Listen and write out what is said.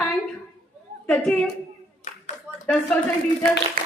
Thank the team, the social teachers.